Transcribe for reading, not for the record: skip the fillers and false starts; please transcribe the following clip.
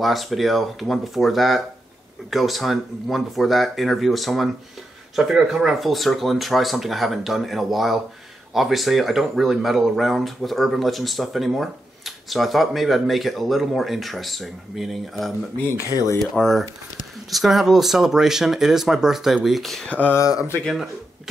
Last video, the one before that, ghost hunt, one before that, interview with someone. So I figured I'd come around full circle and try something I haven't done in a while. Obviously, I don't really meddle around with urban legend stuff anymore. So I thought maybe I'd make it a little more interesting, meaning me and Kaylee are just going to have a little celebration. It is my birthday week. I'm thinking,